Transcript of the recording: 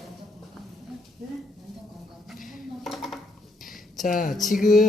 자, 지금.